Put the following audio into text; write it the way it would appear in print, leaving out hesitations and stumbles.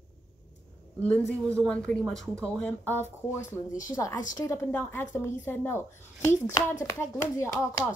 Lindsay was the one pretty much who told him. Of course, Lindsay. She's like, I straight up and down asked him and he said no. He's trying to protect Lindsay at all costs.